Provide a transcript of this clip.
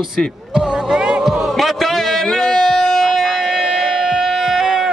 Você. Mata ele!